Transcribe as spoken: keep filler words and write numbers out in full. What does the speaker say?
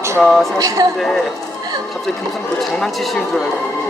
구나 생각했는데 갑자기 금상부 장난치시는 줄 알고.